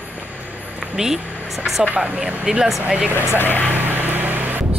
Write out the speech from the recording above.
Di Sopamir. Jadi langsung aja kita ke sana ya.